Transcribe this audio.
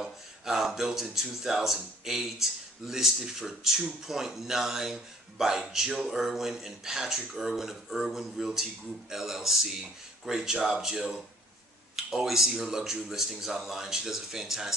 Built in 2008, listed for 2.9 by Jill Irwin and Patrick Irwin of Irwin Realty Group LLC. Great job, Jill. Always see her luxury listings online. She does a fantastic